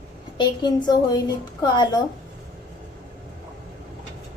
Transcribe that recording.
1 inch होईल इतकं आलं.